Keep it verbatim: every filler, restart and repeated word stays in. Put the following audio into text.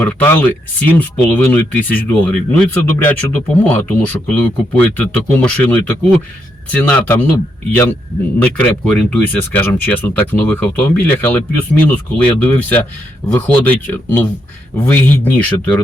Вертали сім з половиною тисяч доларів. Ну і це добряча допомога, тому що коли ви купуєте таку машину і таку, ціна там, ну, я не крепко орієнтуюся, скажімо чесно, так, в нових автомобілях, але плюс-мінус, коли я дивився, виходить, ну, вигідніше.